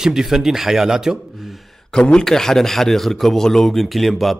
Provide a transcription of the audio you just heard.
Team defending ሓያላት እዮም። ከም ውልቀ ሓደ ንሓደ ክርከቡ ከለዉ ግን ኪልያን ምባፔ።